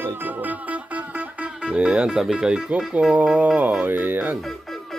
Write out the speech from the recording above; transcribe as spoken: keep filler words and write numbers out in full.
Kay Coco. Ayan, tabi kay Coco. Ayan.